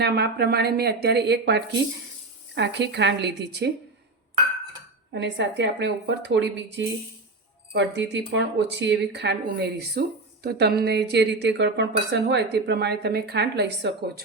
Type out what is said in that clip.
માપ પ્રમાણે મેં અત્યારે એક વાટકી આખી ખાંડ લીધી છે અને સાથે આપણે ઉપર થોડી બીજી અડધીથી પણ ઓછી એવી ખાંડ ઉમેરીશું. તો તમને જે રીતે ગળપણ પસંદ હોય તે પ્રમાણે તમે ખાંડ લઈ શકો છો.